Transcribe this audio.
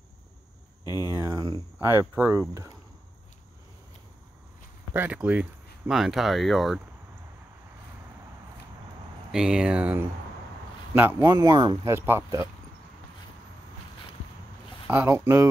And I have probed practically my entire yard, and not one worm has popped up. I don't know.